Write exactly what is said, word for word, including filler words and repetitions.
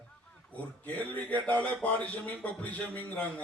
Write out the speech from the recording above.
ஒரு கேள்வி கேட்டாலே body shaming, public ஷேமிங்கிறாங்க.